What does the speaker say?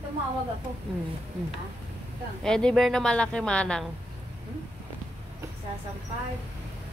Tumawag ako. Teddy bear na malaki, manang. Sasampay.